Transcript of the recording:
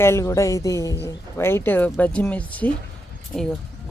కూడా ఇది వైట్ బజ్జి మిర్చి. ఇగో.